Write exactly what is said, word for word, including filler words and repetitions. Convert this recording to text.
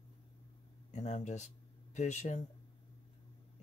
And I'm just pushing.